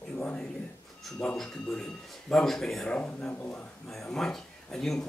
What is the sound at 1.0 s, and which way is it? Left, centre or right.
Speech, centre.